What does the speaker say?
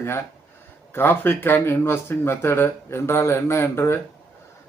Coffee can investing method என்றால் என்ன என்று.